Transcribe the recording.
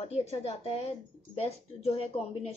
ही अच्छा जाता है, बेस्ट जो है कॉम्बिनेशन।